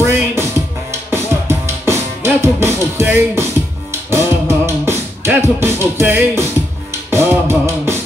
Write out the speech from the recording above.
Rain. That's what people say. Uh-huh. That's what people say. Uh-huh.